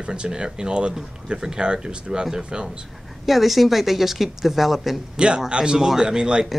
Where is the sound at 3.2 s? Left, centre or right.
Centre.